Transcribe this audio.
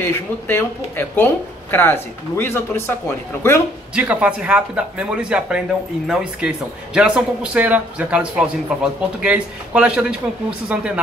Mesmo tempo é com crase. Luiz Antônio Sacconi, tranquilo? Dica fácil e rápida, memorize e aprendam e não esqueçam. Geração Concurseira, José Carlos Flauzino para falar do português, Colégio de Concursos Antenado.